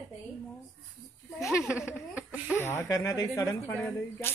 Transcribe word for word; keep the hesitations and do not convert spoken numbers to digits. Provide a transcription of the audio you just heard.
क्या करना था सड़न खाने क्या।